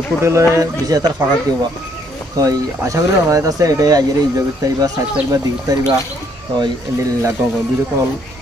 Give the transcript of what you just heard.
Hotel ore beci etar faka dibo. Toi acá gorí onora asé ede aiyóre enjoy gorí fariba, sai fariba, dekí fariba. Toi endilla gom gom video ókkol.